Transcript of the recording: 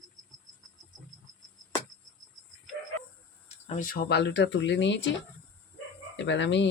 আমি সব আলুটা তুলে নিয়েছি। এবার আমি